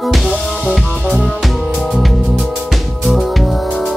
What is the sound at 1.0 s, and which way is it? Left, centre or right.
Music, centre.